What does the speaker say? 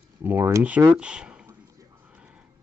More inserts.